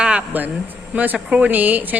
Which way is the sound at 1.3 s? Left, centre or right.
Right.